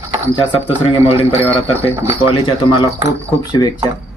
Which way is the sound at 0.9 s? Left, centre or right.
Left.